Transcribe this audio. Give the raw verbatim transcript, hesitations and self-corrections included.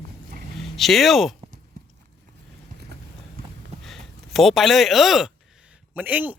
ชิว โฟไปเลย เออ มันเอง